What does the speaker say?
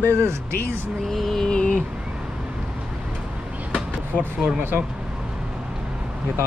This is Disney. Fourth फ्लोरमा छौँ। यो।